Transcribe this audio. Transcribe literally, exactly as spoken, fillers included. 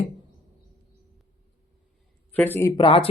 Friends, ఈ ప్రాచీన.